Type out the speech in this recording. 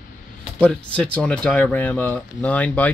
But it sits on a diorama 9 by